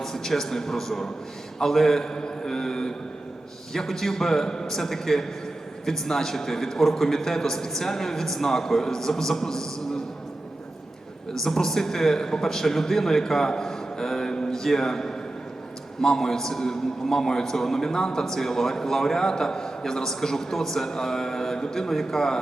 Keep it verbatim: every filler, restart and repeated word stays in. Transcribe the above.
Це чесно і прозоро. Але е, я хотів би все-таки відзначити від оргкомітету спеціальною відзнакою, зап- зап- з- запросити, по-перше, людину, яка е, є мамою, ц- мамою цього номінанта, цього лауреата. Я зараз скажу, хто це. Е, людину, яка